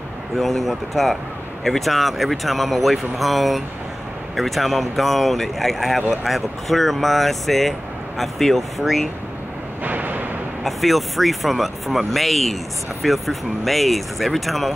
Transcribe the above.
We only want the top. Every time I'm away from home, every time I'm gone, I have a clear mindset. I feel free. I feel free from a maze. I feel free from a maze because every time I'm